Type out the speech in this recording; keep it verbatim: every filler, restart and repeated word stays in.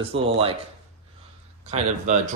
This little like kind of uh,